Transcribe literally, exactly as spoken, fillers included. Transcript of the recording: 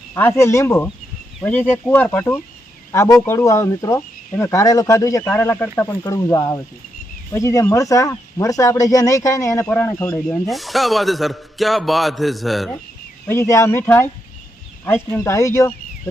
આ છે લીંબુ, પછી છે કુંવાર પાટું. આ બહુ કડવું આવે મિત્રો, તમે કારેલું ખાધું છે, કારેલા કરતાં પણ કડવું જો આવે છે. પછી છે મરસા. મરસા આપણે જે નહીં ખાય ને એને પરાણે ખવડાવી દેવાનું છે. क्या बात है सर, क्या बात है सर। પછી છે આ મીઠાઈ, આઈસ્ક્રીમ તો આવી ગયો. તો.